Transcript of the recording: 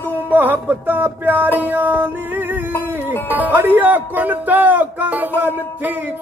توں محبتاں پیاریاں نی، اڑیو کن توں کن ون تھی۔